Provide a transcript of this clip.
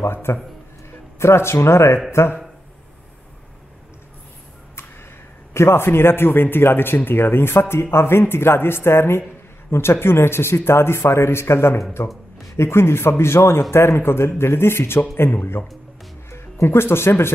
Traccio una retta che va a finire a più 20 gradi centigradi. Infatti a 20 gradi esterni non c'è più necessità di fare riscaldamento e quindi il fabbisogno termico dell'edificio è nullo. Con questo semplice